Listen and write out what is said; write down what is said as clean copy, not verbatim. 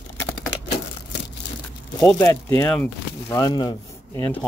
Pulled that damn run of Anton.